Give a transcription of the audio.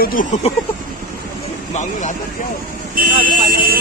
तू मागून हातात.